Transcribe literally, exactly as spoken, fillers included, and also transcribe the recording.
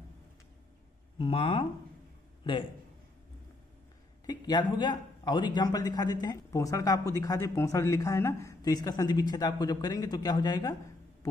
मा ड़। ठीक, याद हो गया। और एग्जाम्पल दिखा देते हैं। पोषण का आपको दिखा दे, पोषण लिखा है ना, तो इसका संधि विच्छेद आपको जब करेंगे तो क्या हो जाएगा?